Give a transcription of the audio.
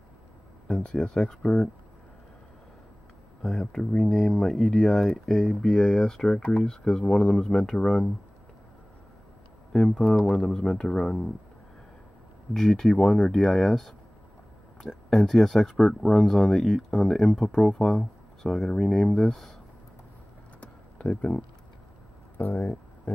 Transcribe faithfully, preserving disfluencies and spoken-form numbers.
N C S Expert. I have to rename my E D I A B A S directories because one of them is meant to run I M P A, one of them is meant to run G T one or D I S. N C S Expert runs on the E, on the I M P A profile, so I gotta rename this. Type in I.